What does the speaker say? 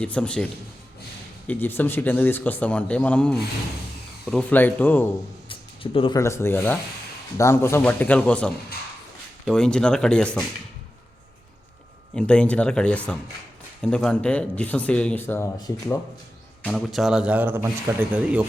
Gypsum sheet. ఈ gypsum sheet ఎందుకు తీసుకొస్తామంటే మనం రూఫ్ లైటు చుట్టూ రూఫ్ లైట్ వస్తుంది కదా, దానికోసం వర్టికల్ కోసం ఇంచున్నర కట్ చేస్తాం. ఇంత ఇంచున్నర కట్ చేస్తాం. ఎందుకంటే జిప్సమ్ షీట్లో మనకు చాలా జాగ్రత్త మంచి కట్ అవుతుంది.